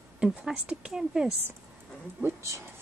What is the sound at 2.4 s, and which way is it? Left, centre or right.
Speech, right.